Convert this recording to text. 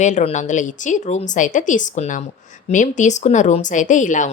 200 ఇచ్చి రూమ్స్ అయితే తీసుకున్నాము. మేము తీసుకున్న రూమ్స్ అయితే ఇలా.